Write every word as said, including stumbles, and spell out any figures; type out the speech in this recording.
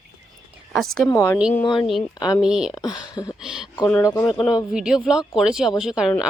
আজকে morning morning আমি কোনো রকমের কোনো ভিডিও ভ্লগ করেছি অবশ্যই, কারণ।